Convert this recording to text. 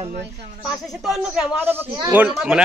পাশে সে তো অন্য গ্রাম, মানে।